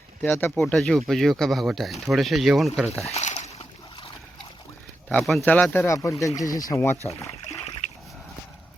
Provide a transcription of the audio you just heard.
ते आता पोटाची उपजीविका भागवत आहे, थोडेसे जेवण करत आहे. तर आपण चला तर आपण त्यांच्याशी संवाद साधू.